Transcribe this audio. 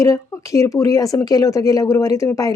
खीर पुरी असं मी केलं होतं गेल्या गुरुवारी, तुम्ही पाहिलं.